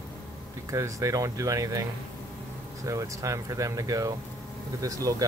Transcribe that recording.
because they don't do anything. So it's time for them to go. Look at this little guy.